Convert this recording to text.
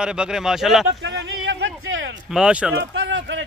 सारे बकरे माशाल्लाह माशाल्लाह।